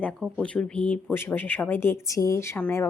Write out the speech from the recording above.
দেখো প্রচুর ভিড়, বসে বসে সবাই দেখছে। সামনে।